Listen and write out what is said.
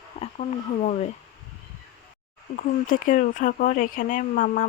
এখন ঘুমোবে। ঘুম থেকে ওঠার পর এখানে মামা।